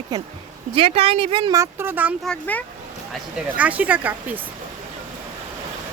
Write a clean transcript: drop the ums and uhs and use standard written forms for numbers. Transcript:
দেখেন, যেটাই নেবেন মাত্র দাম থাকবে 80 টাকা। 80 টাকা পিস।